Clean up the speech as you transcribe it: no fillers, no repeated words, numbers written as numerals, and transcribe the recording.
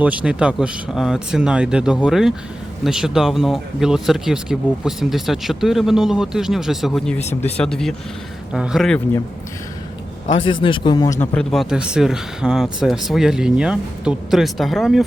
Молочний також ціна йде догори. Нещодавно білоцерківський був по 74 минулого тижня, вже сьогодні 82 гривні. А зі знижкою можна придбати сир, це своя лінія. Тут 300 грамів.